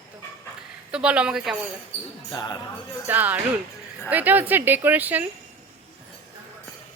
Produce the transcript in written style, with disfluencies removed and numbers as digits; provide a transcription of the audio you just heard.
তো বলো আমাকে কেমন লাগছে? দারুণ। তো এটা হচ্ছে ডেকোরেশন।